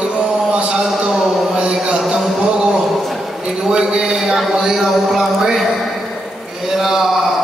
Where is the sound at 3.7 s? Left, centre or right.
Centre.